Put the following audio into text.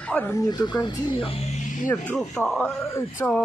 Adi nitu kanti, nitrukta.